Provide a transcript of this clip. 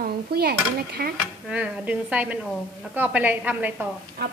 ของผู้ใหญ่ด้วยนะคะ ดึงไส้มันออก แล้วก็เอาไปอะไรทำอะไรต่อ เอา